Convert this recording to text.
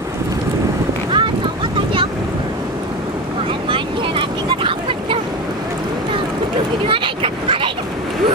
Ah, sobat aja. Main-main dia nanti nggak dapet dah. Ada ikan, ada ikan.